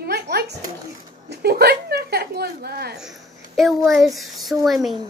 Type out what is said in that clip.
You might like Sticky. What the heck was that? It was swimming.